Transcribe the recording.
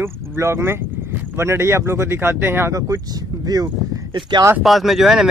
Blog में बने रहिए, आप लोगों को दिखाते हैं यहाँ का कुछ व्यू। इसके आसपास में जो है ना।